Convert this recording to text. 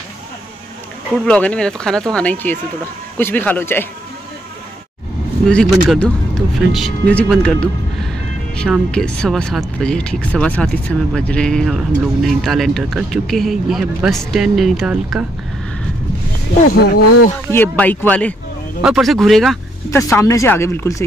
Food blog है ना मेरा, तो खाना तो खाना ही चाहिए इसमें, थोड़ा कुछ भी खा लो चाहे। म्यूज़िक बंद कर दो तो फ्रेंड्स, म्यूज़िक बंद कर दो। शाम के 7:15 बजे, ठीक 7:15 इस समय बज रहे हैं और हम लोग नैनीताल एंटर कर चुके हैं। ये है बस स्टैंड नैनीताल का। ओहो, ये बाइक वाले और ऊपर से घूरेगा तो सामने से आगे बिल्कुल सही।